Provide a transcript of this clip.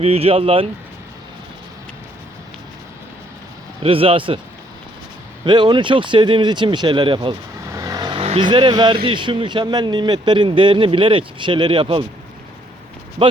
Yüce Allah'ın rızası. Ve onu çok sevdiğimiz için bir şeyler yapalım. Bizlere verdiği şu mükemmel nimetlerin değerini bilerek bir şeyleri yapalım.